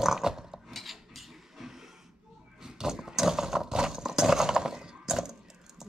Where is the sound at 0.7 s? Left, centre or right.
Centre.